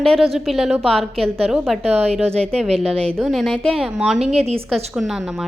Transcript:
Sunday రోజు పిల్లలు పార్క్కి వెళ్తారు, బట్ ఈరోజు అయితే వెళ్ళలేదు. నేనైతే మార్నింగే తీసుకొచ్చుకున్నాను అన్నమాట.